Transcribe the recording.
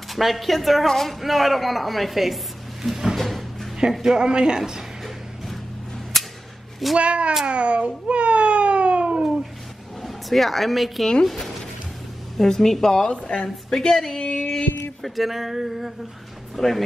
My kids are home. No, I don't want it on my face. Here, do it on my hand. Wow, wow. So yeah, I'm making, there's meatballs and spaghetti for dinner. That's what I'm making.